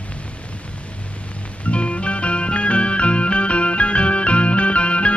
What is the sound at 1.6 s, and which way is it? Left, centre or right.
Music, left.